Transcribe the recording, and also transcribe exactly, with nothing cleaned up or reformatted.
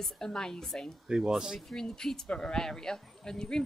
Amazing. He was. So if you're in the Peterborough area and you're in